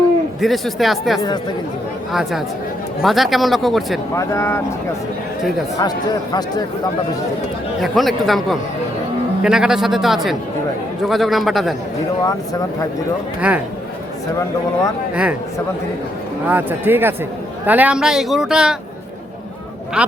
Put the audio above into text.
ধীরে সুস্থে আস্তে আস্তে। আস্তে কিনছি। আচ্ছা আচ্ছা, বাজার কেমন লক্ষ্য করছেন? বাজার ঠিক আছে। ঠিক আছে। ফার্স্টে একটু দামটা বেশি ছিল। এখন একটু দাম কম। কেনাকাটার সাথে তো আছেন? জি ভাই। যোগাযোগ নাম্বারটা দেন। 01750 711 732। আচ্ছা, ঠিক আছে। তাহলে আমরা এই গরুটা।